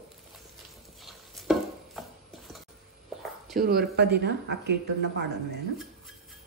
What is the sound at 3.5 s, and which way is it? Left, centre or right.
Speech, right.